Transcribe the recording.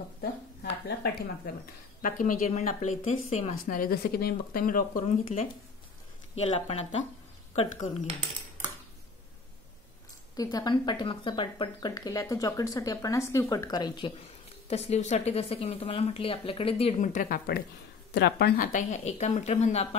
फक्त हा आपला पाठीमागचा पार्ट, बाकी मेजरमेंट आपलं इथे सेम असणार आहे. जसं की तुम्ही बघता मी ड्रॉ करून घेतलंय, याला आपण आता कट करून घेऊ. तिथे आपण पाठीमागचा पार्ट कट केला. आता जॉकेटसाठी आपण स्लीव कट करायची. तर स्लीवसाठी जसं की मी तुम्हाला म्हटले आपल्याकडे 1.5 मीटर कापड आहे, तर आपण आता ह्या 1 मीटरमधून आपण